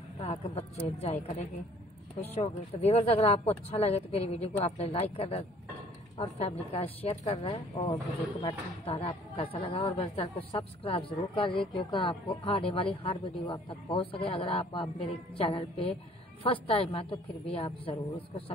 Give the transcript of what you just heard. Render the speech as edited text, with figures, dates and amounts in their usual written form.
ताकि बच्चे इंजॉय करेंगे, खुश होंगे। तो व्यूअर्स, अगर आपको अच्छा लगे तो मेरी वीडियो को आपने लाइक करना और फैमिली का शेयर करना है और मुझे कमेंट में बताना आपको कैसा लगा। और मेरे चैनल को सब्सक्राइब ज़रूर कर लीजिए, क्योंकि आपको आने वाली हर वीडियो आप तक पहुंच सके। अगर आप मेरे चैनल पे फर्स्ट टाइम है तो फिर भी आप ज़रूर उसको।